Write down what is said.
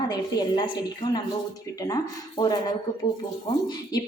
அதை எடுத்து எல்லா செடிக்கும் நம்ம ஊற்றி விட்டோன்னா ஓரளவுக்கு பூ பூக்கும்.